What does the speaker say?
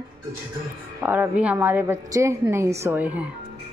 और अभी हमारे बच्चे नहीं सोए हैं।